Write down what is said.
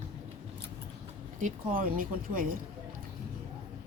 ติดคอไม่มีคนช่วยเลย